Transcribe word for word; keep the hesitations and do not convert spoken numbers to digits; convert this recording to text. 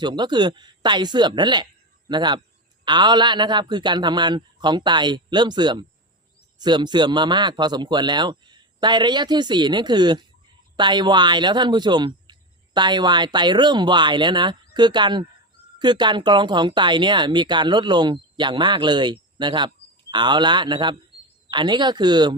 ชมก็คือไตเสื่อมนั่นแหละนะครับ เอาละนะครับคือการทำงานของไตเริ่มเสื่อม เสื่อมเสื่อมมามากพอสมควรแล้ว ไตระยะที่สี่นี่คือ ไตวายแล้วท่านผู้ชม ไตวายไตเริ่มวายแล้วนะ คือการ คือการกรองของไตเนี่ยมีการลดลงอย่างมากเลยนะครับ เอาละนะครับ อันนี้ก็คือ